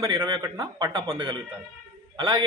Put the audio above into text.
21న పట్టా పొందగలుగుతారు. అలాగే.